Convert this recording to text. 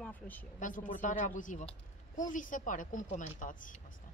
Aflu și eu. Pentru purtare abuzivă. Cum vi se pare? Cum comentați asta?